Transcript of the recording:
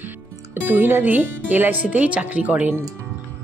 তুহিনাদি এলআইসিতেই চাকরি করেন।